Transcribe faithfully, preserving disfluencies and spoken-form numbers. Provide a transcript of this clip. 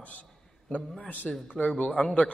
And a massive global underclass.